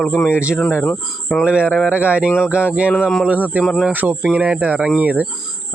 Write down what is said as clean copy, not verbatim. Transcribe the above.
അവൾക്ക് മേടിച്ചിട്ടുണ്ടായിരുന്നു. ഞങ്ങൾ വേറെ വേറെ കാര്യങ്ങൾക്കൊക്കെയാണ് നമ്മൾ സത്യം പറഞ്ഞാൽ ഷോപ്പിങ്ങിനായിട്ട് ഇറങ്ങിയത്.